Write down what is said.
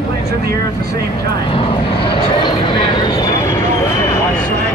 Planes in the air at the same time. 10 commanders.